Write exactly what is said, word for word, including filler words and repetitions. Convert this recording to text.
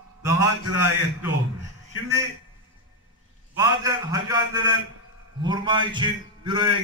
Daha dirayetli olmuş. Şimdi bazen hacı anneler hurma için büroya